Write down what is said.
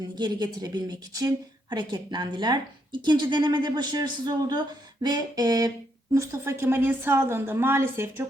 Geri getirebilmek için hareketlendiler. İkinci denemede başarısız oldu ve Mustafa Kemal'in sağlığında maalesef çok